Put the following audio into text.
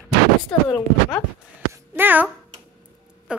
Just a little warm up. Now,